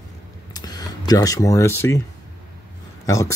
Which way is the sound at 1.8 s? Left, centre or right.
Centre.